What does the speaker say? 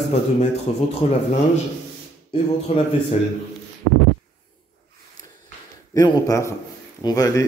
De mettre votre lave-linge et votre lave-vaisselle. Et on repart. On va aller